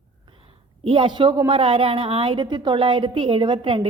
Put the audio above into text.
ഈ അശോക് കുമാർ ആരാണ്? 1972.